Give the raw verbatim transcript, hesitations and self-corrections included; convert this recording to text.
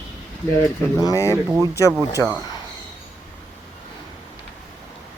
പ്രഥമേ പൂച്ച പൂച്ച.